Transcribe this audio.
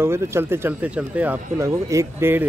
तो चलते चलते चलते आपको लगभग 1-1.5।